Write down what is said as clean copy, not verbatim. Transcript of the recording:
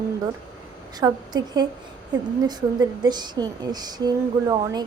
সুন্দর, সব থেকে সুন্দর এদের শিংগুলো অনেক।